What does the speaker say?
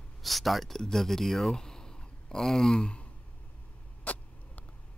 Start the video.